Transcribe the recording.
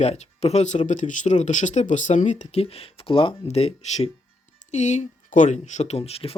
5. Приходиться робити від 4 до 6, бо самі такі вкладиші. І корінь шатун.